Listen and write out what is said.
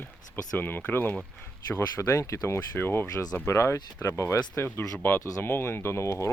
з посиленими крилами. Чого швиденький? Тому що його вже забирають, треба вести. Дуже багато замовлень до нового року.